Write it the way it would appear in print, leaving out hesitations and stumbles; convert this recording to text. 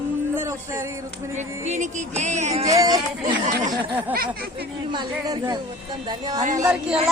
అందరూ ఒకసారి రుక్మిణికి జై. మా లీడర్కి మొత్తం ధన్యవాదాలు. అందరికీ.